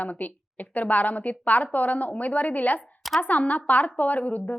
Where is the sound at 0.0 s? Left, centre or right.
Left.